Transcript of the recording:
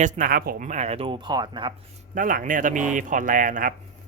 นะครับผมอาจจะดูพอร์ตนะครับ ด้านหลังเนี่ยจะมีพอร์ตแลนนะครับ